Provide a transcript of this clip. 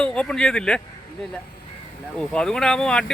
Open ചെയ്തില്ലേ? ഇല്ല. ഓ, അതുകൊണ്ടാകുമ്പോൾ.